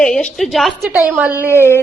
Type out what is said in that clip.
ಎಷ್ಟು ಜಾಸ್ತಿ ಟೈಮ್ ಅಲ್ಲಿ.